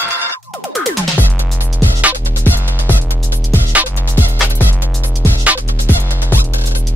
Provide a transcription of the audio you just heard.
(no speech)